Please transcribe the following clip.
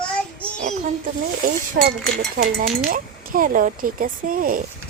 এখন তুমি এই সবগুলো খেলনা নিয়ে খেলো, ঠিক আছে?